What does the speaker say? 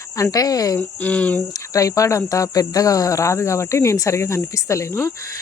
అంటే ట్రైపాడ్ అంత పెద్దగా రాదు కాబట్టి నేను సరిగా కనిపిస్తలేను.